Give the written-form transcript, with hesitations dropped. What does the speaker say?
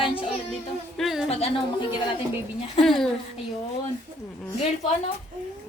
Siya ulit dito. Pag ano, makikita natin baby niya. Ayun. Girl po ano?